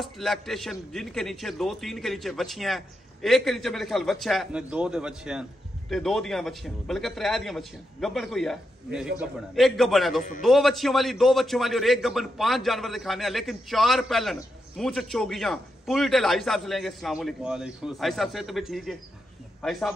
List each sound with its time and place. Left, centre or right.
0.0 s a man's voice: centre